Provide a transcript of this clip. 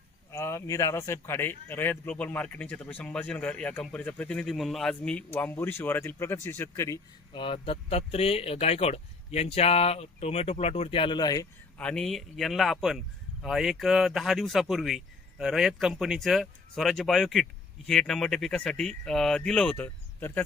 मी दादासाहेब खाडे, रयत global marketing Chhatrapati Sambhajinagar या कंपनीचा प्रतिनिधी म्हणून आज मी वांबोरी शिवारातील प्रगतशील शेतकरी दत्तात्रय गायकवाड यांच्या टोमॅटो प्लॉटवरती आलेलो आहे आणि यांना आपण एक 10 दिवसापूर्वी रयत कंपनीचं स्वराज्य बायोकिट हे टमाटे पिकासाठी दिलं होतं. तर त्या